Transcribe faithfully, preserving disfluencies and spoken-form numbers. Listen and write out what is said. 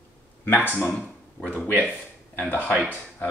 Maximum, where the width and the height